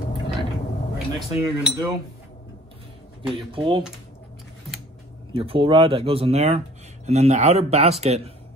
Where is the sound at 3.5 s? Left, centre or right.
Centre.